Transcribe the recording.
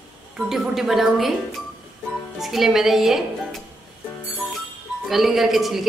टूटी फूटी बनाऊंगी। इसके लिए मैंने ये कलिंगर के छिलके।